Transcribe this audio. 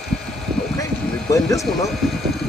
Okay, let me button this one up.